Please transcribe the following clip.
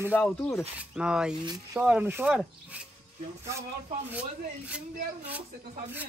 Não dá altura? Aí. Chora, não chora? Tem uns cavalos famosos aí que não deram não, você tá sabendo?